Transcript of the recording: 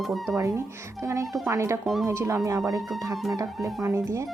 করতে পারিনি। তো এখানে একটু পানিটা কম হয়েছিল, আমি আবার একটু ঢাকনাটা খুলে পানি দিয়ে।